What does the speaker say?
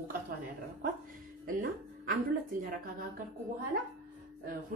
ሙቀቷን ያደረኳት እና አንድ ሁለት እንጀራ ከጋገርኩ በኋላ።